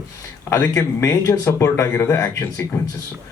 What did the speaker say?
ಅದಕ್ಕೆ major support ಆಗಿರೋದು action sequences.